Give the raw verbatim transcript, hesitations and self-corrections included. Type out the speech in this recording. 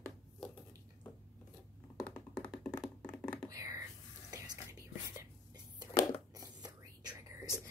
Where there's gonna be random three, three triggers.